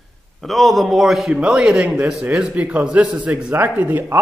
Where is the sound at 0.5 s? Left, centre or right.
Centre.